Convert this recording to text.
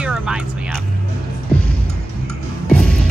It reminds me of.